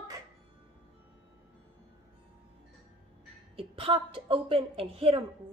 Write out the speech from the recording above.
It popped open and hit him